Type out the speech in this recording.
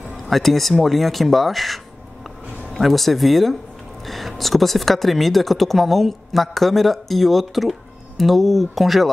Aí tem esse molinho aqui embaixo. Aí você vira. Desculpa se ficar tremido, é que eu tô com uma mão na câmera e outro no congelado.